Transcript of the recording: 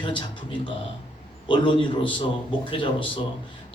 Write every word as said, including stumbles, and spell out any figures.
작품인가? 언론인으로서, 목회자로서.